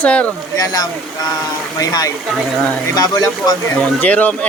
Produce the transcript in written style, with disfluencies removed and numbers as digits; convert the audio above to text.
Sir. Yan lang, may high. Ayan. May babo lang po kami. Ayan, Jerome.